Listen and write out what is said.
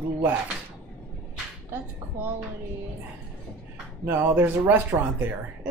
Left. That's Quality. No, there's a restaurant there.